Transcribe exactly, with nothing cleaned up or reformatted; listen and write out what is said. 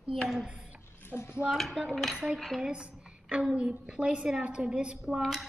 We have a block that looks like this, and we place it after this block.